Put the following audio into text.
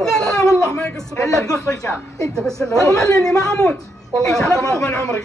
لا لا لا والله ما يقص. الا تقص ان شاء الله. انت بس اللي تضمن لي اني ما أموت. والله ما اضمن عمري.